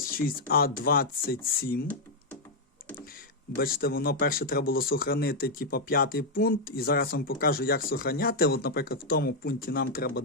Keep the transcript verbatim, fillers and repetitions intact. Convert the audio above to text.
шість А двадцять сім. Бачите, воно перше треба було сохранити, типа, п'ятий пункт. І зараз вам покажу, як сохраняти. От, наприклад, в тому пункті нам треба.